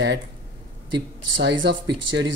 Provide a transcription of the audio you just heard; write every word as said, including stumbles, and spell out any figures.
That the size of picture is.